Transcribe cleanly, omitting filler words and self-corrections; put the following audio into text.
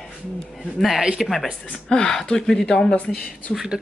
Naja, ich gebe mein Bestes. Drückt mir die Daumen, dass nicht zu viele